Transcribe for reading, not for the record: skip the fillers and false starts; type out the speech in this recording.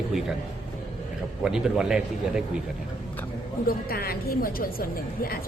คุยกัน นะครับ วันนี้เป็นวันแรกที่จะได้คุยกันนะครับ อุดมการณ์ที่มวลชนส่วนหนึ่งที่อาจจะ